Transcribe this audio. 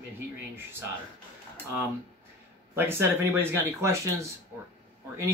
Mid heat range solder. Like I said, if anybody's got any questions or any.